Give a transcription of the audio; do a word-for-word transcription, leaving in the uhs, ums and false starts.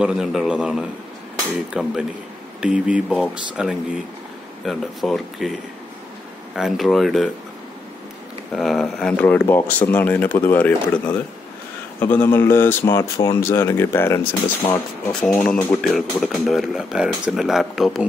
പറഞ്ഞിട്ടുള്ളതാണ് ഈ company. T V box അല്ലെങ്കിൽ four K Android Android box എന്നാണ് ഇതിനെ പൊതുവെ അറിയപ്പെടുന്നത്. അപ്പോൾ നമ്മളുടെ സ്മാർട്ട് ഫോൺസ് അല്ലെങ്കിൽ പാരൻസിന്റെ സ്മാർട്ട് ഫോണൊന്നും കുട്ടികൾക്ക് കൊടുക്കേണ്ടി വരില്ല. പാരൻസിന്റെ ലാപ്ടോപ്പും.